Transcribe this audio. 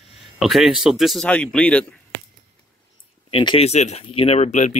Okay, so this is how you bleed it. In case that you never bled